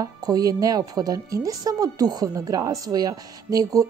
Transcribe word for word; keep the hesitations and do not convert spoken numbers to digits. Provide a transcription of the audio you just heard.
Koji je neophodan i ne samo duhovnog razvoja, nego